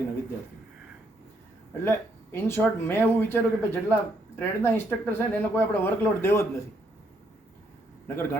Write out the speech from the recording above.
વિદ્યાર્થી. એટલે in short મેં એવું વિચાર્યું કે ભાઈ, જેટલા ટ્રેડના ઇન્સ્ટ્રક્ટર છે ને એને કોઈ આપણે વર્કલોડ દેવો જ નથી, નકર.